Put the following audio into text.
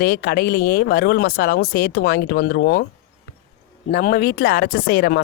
கடையிலேயே வறுவல் மசாலாவும் சேர்த்து வாங்கிட்டு வந்துடுவோம். நம்ம வீட்டில் அரைச்சி செய்கிற.